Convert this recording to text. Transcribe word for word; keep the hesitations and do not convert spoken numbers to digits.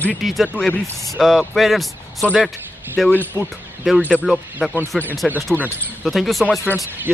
Teacher, to every uh, parents, so that they will put they will develop the confidence inside the students. So thank you so much, friends.